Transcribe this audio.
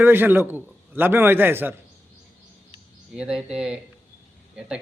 రిజర్వేషన్లకు లభ్యమవుతాయి సార్? ఏదైతే ఎట్ట.